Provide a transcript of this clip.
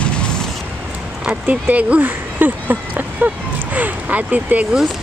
¿A ti te gusta? ¿A ti te gusta?